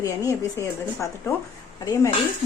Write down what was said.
பிரியாணி எப்படி செய்யறதுன்னு பார்த்துட்டோம். அதே மாதிரி.